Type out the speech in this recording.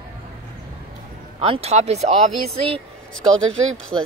On top is obviously Skulduggery Pleasant.